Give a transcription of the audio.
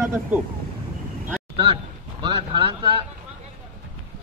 असतो. स्टार्ट. बघा झाडांचा.